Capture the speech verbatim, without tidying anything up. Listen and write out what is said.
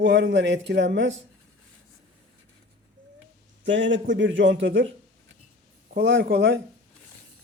Buharından etkilenmez. Dayanıklı bir contadır. Kolay kolay.